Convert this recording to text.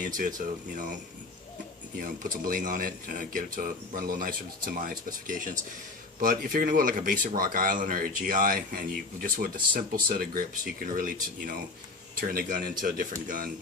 Into it to, you know, put some bling on it, get it to run a little nicer to my specifications. But if you're gonna go with like a basic Rock Island or a GI, and you just with a simple set of grips, you can really, you know, turn the gun into a different gun.